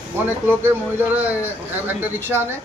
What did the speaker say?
অনেক লোকে মহিলারা একটা রিক্সা আনে।